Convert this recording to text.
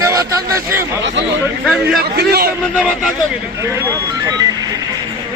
Vatandaşım. Sen yetkiliysen ben de vatandaşım.